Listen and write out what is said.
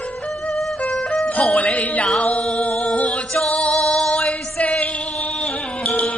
何理由再升？